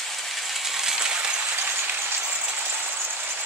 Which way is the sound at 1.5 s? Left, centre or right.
Right.